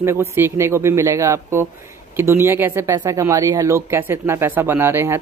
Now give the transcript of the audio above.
इसमें कुछ सीखने को भी मिलेगा आपको कि दुनिया कैसे पैसा कमा रही है, लोग कैसे इतना पैसा बना रहे हैं।